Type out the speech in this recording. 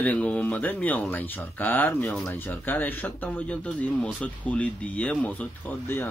Rengumor mazé Min Aung Hlaing sorkar, Min Aung Hlaing sorkar ek sópta foijjonto ziín mosóit kúli diyé, mosóit hoódde yián.